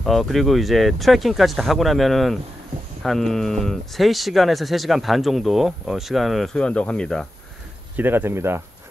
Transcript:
그리고 이제 트레킹까지 다 하고 나면은 한 3시간에서 3시간 반 정도 시간을 소요한다고 합니다. 기대가 됩니다.